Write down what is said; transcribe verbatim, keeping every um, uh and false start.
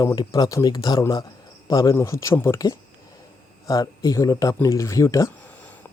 মোটামুটি প্রাথমিক ধারণা পাবেন ওষুধ সম্পর্কে। আর এই হলো টাফনিলের ভিউটা।